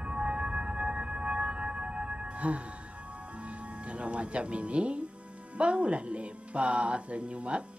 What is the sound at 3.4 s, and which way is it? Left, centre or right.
Speech, right.